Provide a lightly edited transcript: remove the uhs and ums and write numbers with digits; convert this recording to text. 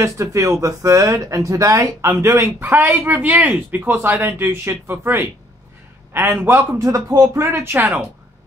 Chesterfield the Third, and today I'm doing paid reviews because I don't do shit for free. And welcome to the Poor Pluta channel.